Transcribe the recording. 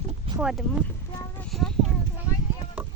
Ходимо.